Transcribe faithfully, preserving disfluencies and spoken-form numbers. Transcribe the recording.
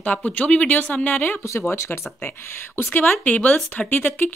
तो आपको जो भी वीडियो सामने आ रहे हैं आप उसे वॉच कर सकते हैं। उसके बाद टेबल्स थर्टी तक के।